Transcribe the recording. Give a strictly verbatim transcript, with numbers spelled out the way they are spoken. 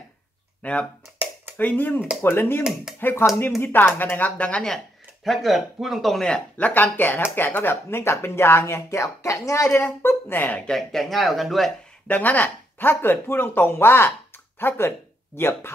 นะครับ เฮ้ยนิ่มขนและนิ่มให้ความนิ่มที่ต่างกันนะครับ ดังนั้นเนี่ยถ้าเกิดพูดตรงๆเนี่ยและการแกะนะครับแกะก็แบบเนื่องจากเป็นยางไงแกะแกะง่ายด้วยนะปุ๊บเนี่ยแกะแกะง่ายกว่ากันด้วย ดังนั้นอ่ะถ้าเกิดพูดตรงๆว่าถ้าเกิดเหยียบ